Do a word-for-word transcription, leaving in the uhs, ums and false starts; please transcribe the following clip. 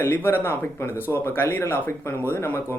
லிவரை தான் அஃபெக்ட் பண்ணுது. ஸோ அப்போ கல்லீரலை அஃபெக்ட் பண்ணும்போது நமக்கு.